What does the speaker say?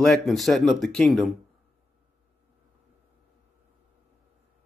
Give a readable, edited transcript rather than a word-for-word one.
Elect and setting up the kingdom.